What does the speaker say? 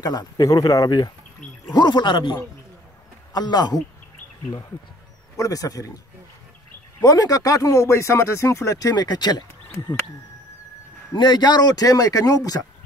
Kalala. Bi huruf al arabiyya. Huruf al arabiyya. Allahu. Allah. Wo le be safeeriŋ jee. Moo miŋ ka kaatumoo boyi samata siŋ fula teema i ka kele. Ne jaaroo teema i ka ɲoo busa.